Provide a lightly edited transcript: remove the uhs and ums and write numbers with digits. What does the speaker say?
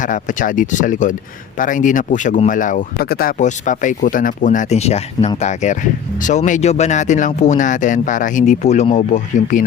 Harap at saka dito sa likod para hindi na po siya gumalaw. Pagkatapos, papaikutan na po natin siya ng tacker. So medyo banatin lang po natin para hindi po lumobo yung